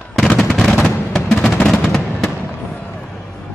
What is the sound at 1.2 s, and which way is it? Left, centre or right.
Music, centre.